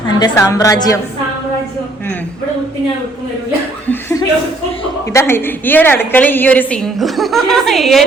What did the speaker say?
എന്റെ സാമ്രാജ്യം. സാമ്രാജ്യം. ഇവിടെ വിട്ട് ഞാൻ വിൽക്കും വരൂല. ഇതാ ഈ ഒരു അടുക്കള, ഈ ഒരു സിങ്കും, ഈ.